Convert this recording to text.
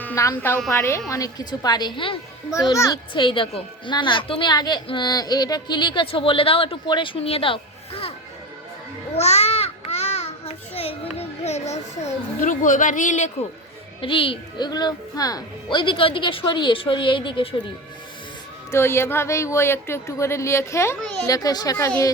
নামটাও পারে, অনেক কিছু পারে। হ্যাঁ, তো লিখছে এই দেখো। না না, তুমি আগে এটা কি লিখেছো বলে দাও, একটু পড়ে শুনিয়ে দাও। ওয়া আ হর্ষ এগুলো। দ্রুঘ। এবার রি লেখো, রি এগুলো। হ্যাঁ, ওইদিকে ওইদিকে সরিয়ে সরিয়ে, এইদিকে সরিয়ে। তো এভাবেই ও একটু একটু করে লেখে লেখে শেখা।